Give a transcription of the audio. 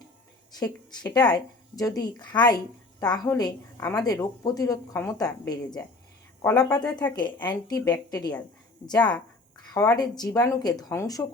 সেটায় যদি খাই তাহলে আমাদের রোগ প্রতিরোধ ক্ষমতা বেড়ে যায়। কলা পাতায় থাকে অ্যান্টিব্যাকটেরিয়াল, যা খাবারের জীবাণুকে ধ্বংস।